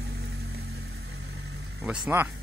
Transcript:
Весна.